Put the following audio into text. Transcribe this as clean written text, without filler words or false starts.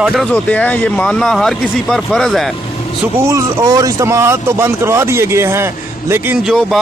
Orders होते हैं, ये मानना हर किसी पर फ़र्ज़ है। स्कूल्स और इज्तिमाआत तो बंद करवा दिए गए हैं, लेकिन जो।